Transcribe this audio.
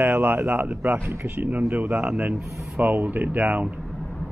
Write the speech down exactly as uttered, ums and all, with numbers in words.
Like that, the bracket, because you can undo that and then fold it down.